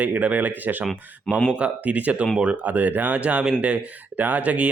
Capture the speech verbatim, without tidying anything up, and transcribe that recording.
ഇടവേളയ്ക്ക് ശേഷം മമ്മൂക്ക തിരിച്ചെത്തുമ്പോൾ അത് രാജാവിന്റെ രാജകീയ.